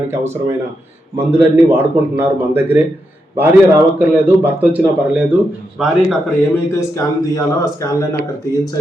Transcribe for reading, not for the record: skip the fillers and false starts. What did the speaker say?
అవసరమైన మందులన్నీ వాడుకుంటున్నారు మన దగ్గరే. భార్య రావక్కర్లేదు, భర్త వచ్చినా పర్లేదు. భార్యకి అక్కడ ఏమైతే స్కాన్ తీయాలో ఆ స్కాన్లన్నీ అక్కడ తీయించండి.